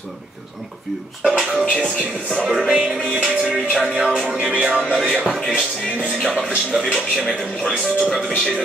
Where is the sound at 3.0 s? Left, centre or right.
Right.